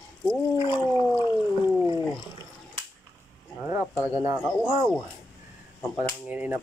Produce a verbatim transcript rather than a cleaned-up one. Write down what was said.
Ooh! Sarap talaga, nakakauhaw. Ang panahon ngayon ay.